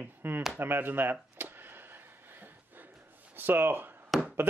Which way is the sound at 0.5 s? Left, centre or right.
Right.